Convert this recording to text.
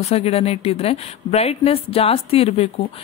ಹೊಸ ಗಿಡ ನೆಟ್ಟಿದ್ರೆ ಬ್ರೈಟ್ನೆಸ್ ಜಾಸ್ತಿ ಇರಬೇಕು.